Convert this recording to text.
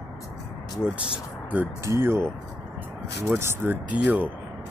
What's the deal? What's the deal?